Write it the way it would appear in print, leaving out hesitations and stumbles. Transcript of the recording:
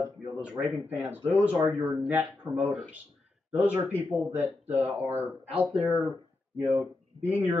Those raving fans, those are your net promoters. Those are people that are out there, being your